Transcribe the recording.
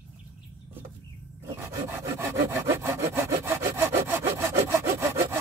(no speech)